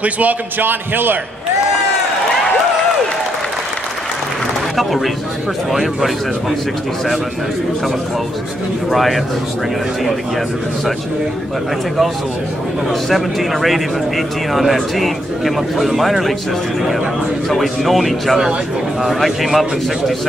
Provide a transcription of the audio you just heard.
Please welcome John Hiller. A couple of reasons. First of all, everybody says about 67 and coming close, the riots, bringing the team together and such. But I think also 17 or 18 on that team came up through the minor league system together. So we'd known each other. I came up in 67.